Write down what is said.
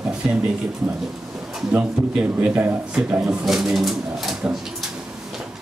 Ka fɛn bɛɛ kɛ tuma bɛɛ, donc pour que bɛɛ ka se ka informer a kan.